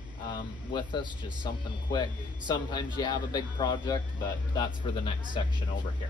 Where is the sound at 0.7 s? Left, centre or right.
Centre.